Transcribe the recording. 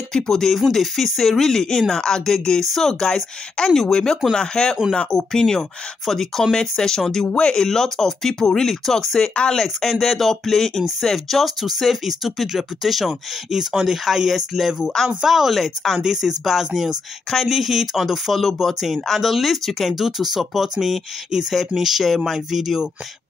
People dey even dey feel say really in na Agege. So guys, anyway, make una hear una opinion for the comment section. The way a lot of people really talk say Alex ended up playing himself just to save his stupid reputation is on the highest level. I'm Violet and this is Baz News. Kindly hit on the follow button, and the least you can do to support me is help me share my video.